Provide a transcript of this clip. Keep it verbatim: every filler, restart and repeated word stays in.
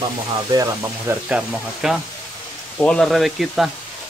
Vamos a ver, vamos a acercarnos acá. Hola, Rebequita.